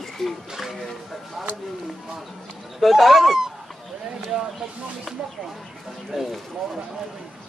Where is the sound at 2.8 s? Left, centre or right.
Centre.